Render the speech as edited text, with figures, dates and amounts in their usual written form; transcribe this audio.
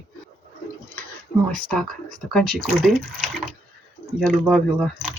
Ну, ось так, стаканчик води. Я додала.